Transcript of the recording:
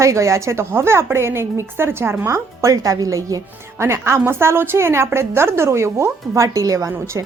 થઈ ગયા છે. તો હવે આપણે એને એક મિક્સર જારમાં પલટાવી લઈએ અને આ મસાલો છે એને આપણે દરદરો એવો વાટી લેવાનો છે.